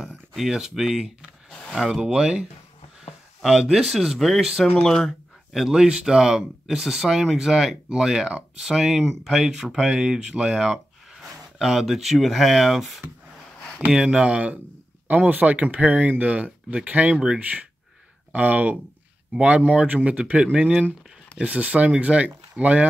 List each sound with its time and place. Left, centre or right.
0.4 s speech: centre
3.7 s speech: centre
4.7 s speech: centre
5.5 s speech: centre
13.8 s speech: centre
21.5 s speech: right